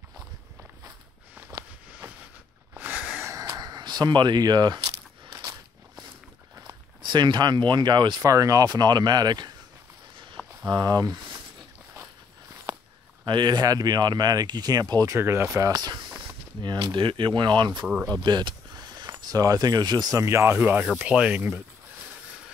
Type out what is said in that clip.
Somebody, same time one guy was firing off an automatic. It had to be an automatic. You can't pull the trigger that fast. And it went on for a bit. So I think it was just some yahoo out here playing, but.